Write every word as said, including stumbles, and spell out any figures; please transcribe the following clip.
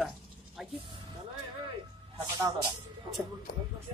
आइए।